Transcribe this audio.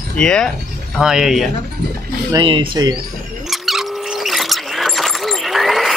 ये हाँ यही है, नहीं यही सही है।